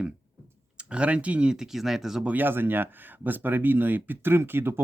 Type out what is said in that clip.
Гарантійні такі, знаєте, зобов'язання безперебійної підтримки і допомоги.